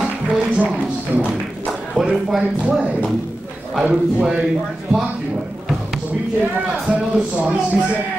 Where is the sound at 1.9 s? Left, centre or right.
Centre.